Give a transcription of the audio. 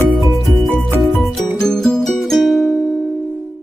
(no speech)